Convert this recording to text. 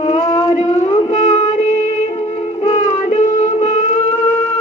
কারে।